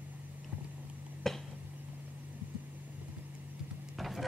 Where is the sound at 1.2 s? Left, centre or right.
Centre.